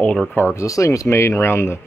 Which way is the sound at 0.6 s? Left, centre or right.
Left.